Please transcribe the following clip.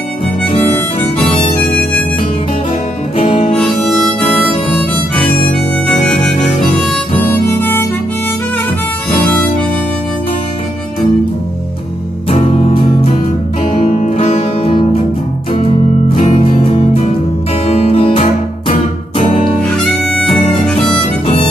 (no speech)